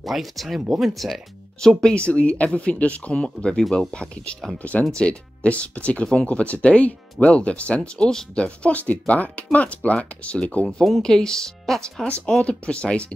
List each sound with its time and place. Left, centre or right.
0.0 s speech: centre
2.0 s speech: centre
8.5 s speech: left
10.6 s speech: centre